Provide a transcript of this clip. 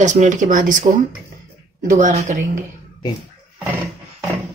10 minute के बाद इसको हम दोबारा करेंगे।